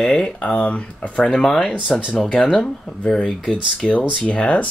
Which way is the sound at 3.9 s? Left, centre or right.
Left.